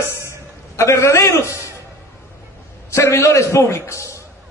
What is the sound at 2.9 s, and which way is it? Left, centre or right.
A man's voice, left.